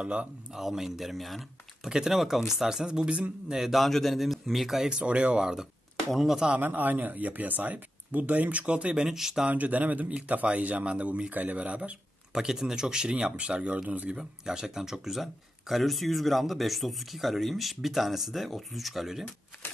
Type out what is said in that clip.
Almayın derim yani. Paketine bakalım isterseniz. Bu bizim daha önce denediğimiz Milka X Oreo vardı. Onunla tamamen aynı yapıya sahip. Bu Daim çikolatayı ben hiç daha önce denemedim. İlk defa yiyeceğim ben de bu Milka ile beraber. Paketini de çok şirin yapmışlar gördüğünüz gibi. Gerçekten çok güzel. Kalorisi 100 gramda 532 kaloriymiş. Bir tanesi de 33 kalori.